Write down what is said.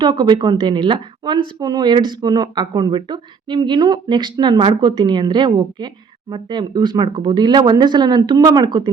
ಹಾಕೋಬೇಕು ಅಂತೇನಿಲ್ಲ, 1 spoon 2 spoon ಹಾಕ್ಕೊಂಡ್ಬಿಟ್ಟು ನಿಮಗಿನ್ನೂ next ನಾನು ಮಾಡ್ಕೋತೀನಿ ಅಂದರೆ ಓಕೆ, ಮತ್ತೆ ಯೂಸ್ ಮಾಡ್ಕೋಬೋದು. ಇಲ್ಲ ಒಂದೇ ಸಲ ನಾನು ತುಂಬ ಮಾಡ್ಕೋತೀನಿ.